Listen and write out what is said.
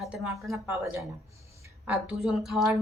হাতের মাপটা না পাওয়া যায় না। আর দুজন খাওয়ার।